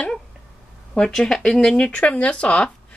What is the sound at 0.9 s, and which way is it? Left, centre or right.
Speech, centre.